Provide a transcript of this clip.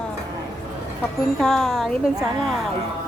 ขอบคุณค่ะ นี่เป็นสาหร่าย